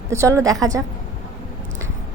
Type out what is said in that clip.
তো চলো দেখা যাক।